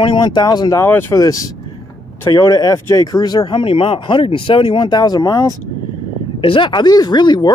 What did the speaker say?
$21,000 for this Toyota FJ Cruiser. How many miles? 171,000 miles? Are these really worth?